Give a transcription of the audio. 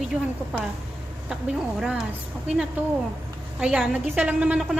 Videohan ko pa. Takbo yung oras. Okay na to. Ayan, nagisa lang naman ako.